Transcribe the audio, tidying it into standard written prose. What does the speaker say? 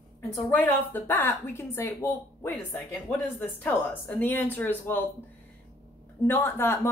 And so right off the bat, we can say, well, wait a second, what does this tell us? And the answer is, well, not that much.